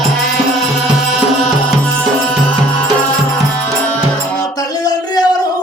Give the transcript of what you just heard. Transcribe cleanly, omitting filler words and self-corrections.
తల్లిదండ్రులు ఎవరు?